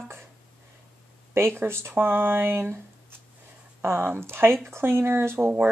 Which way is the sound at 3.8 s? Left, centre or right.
Right.